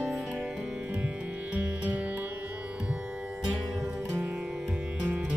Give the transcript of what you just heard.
(no speech)